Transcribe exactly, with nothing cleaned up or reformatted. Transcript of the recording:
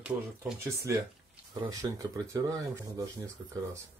Тоже в том числе. Хорошенько протираем, можно даже несколько раз.